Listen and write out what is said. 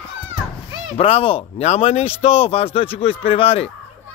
Браво! Няма нищо! Важно е, че го изпревари.